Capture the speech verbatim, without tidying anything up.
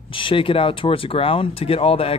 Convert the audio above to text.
Shake it out towards the ground to get all the